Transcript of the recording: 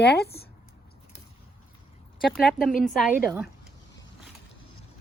Yes, just wrap them inside เหรอ?